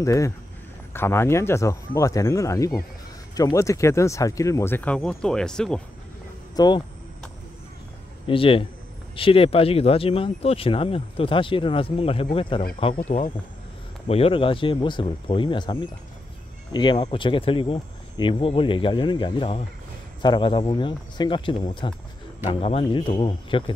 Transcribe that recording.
근데 가만히 앉아서 뭐가 되는 건 아니고 좀 어떻게든 살 길을 모색하고 또 애쓰고 또 이제 실에 빠지기도 하지만 또 지나면 또 다시 일어나서 뭔가를 해보겠다라고 각오도 하고 뭐 여러 가지의 모습을 보이며 삽니다. 이게 맞고 저게 틀리고 이 법을 얘기하려는 게 아니라 살아가다 보면 생각지도 못한 난감한 일도 겪게.